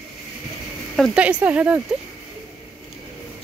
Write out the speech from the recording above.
ردا إسراء هذا ردي.